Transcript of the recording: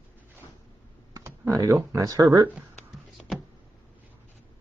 There you go. Nice Herbert.